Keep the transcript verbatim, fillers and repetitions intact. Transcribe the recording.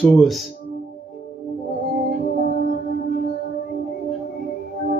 Pessoas.